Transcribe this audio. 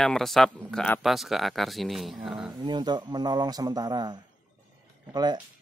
Meresap ke atas ke akar sini. Nah, ini untuk menolong sementara. Kalau